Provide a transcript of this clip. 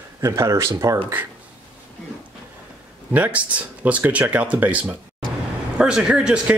in Patterson Park. Next, let's go check out the basement. All right, so here I just came